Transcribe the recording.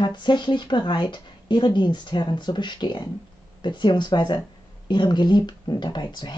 Tatsächlich bereit, ihre Dienstherren zu bestehlen, beziehungsweise ihrem Geliebten dabei zu helfen.